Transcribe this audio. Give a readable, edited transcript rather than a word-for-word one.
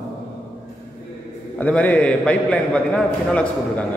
அதே மாதிரி pipe line பார்த்தீங்கன்னா ஃபினோலாக்ஸ் போட்டிருக்காங்க.